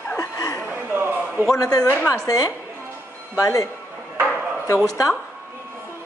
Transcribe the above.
Hugo, no te duermas, ¿eh? Vale. ¿Te gusta?